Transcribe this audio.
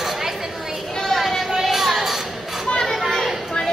Nice, Emily. Come on, Emily.